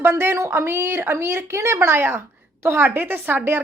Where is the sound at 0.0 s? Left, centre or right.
Right.